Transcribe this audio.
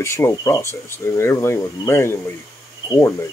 Slow process, and everything was manually coordinated.